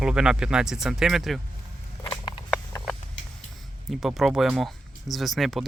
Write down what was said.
Глибина 15 см. І попробуємо з весни.